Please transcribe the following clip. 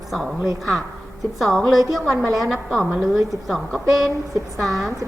12 เลยค่ะ 12 เลยเที่ยงวันมาแล้วนับต่อมาเลย 12 ก็เป็น 13